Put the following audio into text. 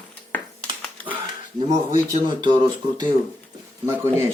Не мог витягнути, то розкрутив наконечник.